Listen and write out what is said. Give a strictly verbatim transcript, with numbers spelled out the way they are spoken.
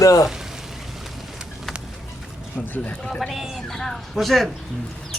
না। বসেন।